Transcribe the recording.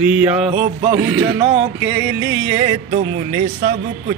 हो बहुजनों के लिए तुमने सब कुछ।